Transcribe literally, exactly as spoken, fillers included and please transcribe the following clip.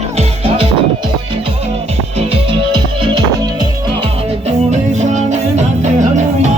ગુણેશાને નાચે.